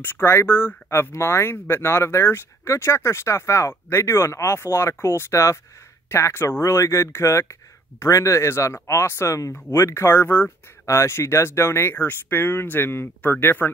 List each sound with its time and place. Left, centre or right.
0.0 s speech: left